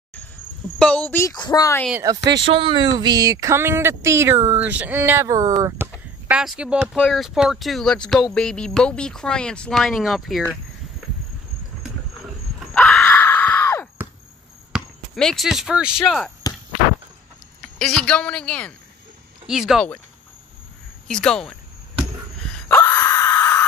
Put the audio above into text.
Bobi Cryant official movie coming to theaters never. Basketball Players Part 2. Let's go, baby. Bobi Cryant's lining up here. Ah! Makes his first shot. Is he going again? He's going. He's going. Ah!